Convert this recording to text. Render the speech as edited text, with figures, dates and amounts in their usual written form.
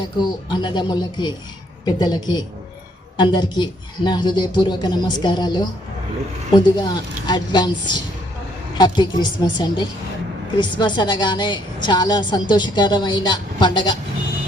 నాకు అన్నదమ్ములకి, పెద్దలకి, అందరికీ నా హృదయపూర్వక నమస్కారాలు. ముందుగా అడ్వాన్స్ హ్యాపీ క్రిస్మస్ అండి. క్రిస్మస్ అనగానే చాలా సంతోషకరమైన పండగ.